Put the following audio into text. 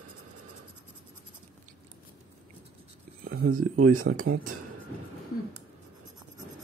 0,50.